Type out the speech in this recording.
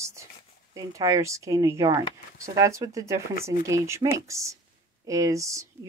The entire skein of yarn. So that's what the difference in gauge makes, is